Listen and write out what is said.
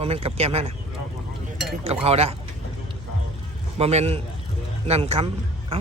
บ่แม่นกับแก้มนั่นน่ะ กับเขาได้ บ่แม่น นั่นคำเอ้า